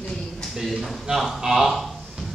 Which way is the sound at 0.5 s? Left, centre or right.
Centre.